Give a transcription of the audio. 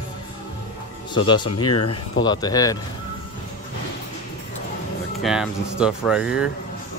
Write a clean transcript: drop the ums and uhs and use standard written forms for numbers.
So thus I'm here, pulled out the head, the cams and stuff right here.